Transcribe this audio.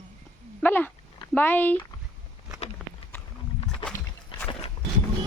ಬಲ, ಬಾಯ್.